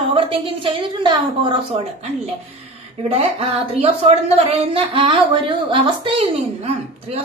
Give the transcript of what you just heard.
Over thinking ചെയ്തിട്ടുണ്ടാവും. Four of സോഡ് കണ്ടില്ലേ? ഇവിടെ ത്രീ ഓഫ് സോഡ് എന്ന് പറയുന്ന ആ ഒരു അവസ്ഥയിൽ നിന്നും, ത്രീ ഓഫ്